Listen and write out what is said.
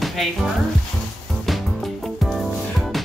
Paper.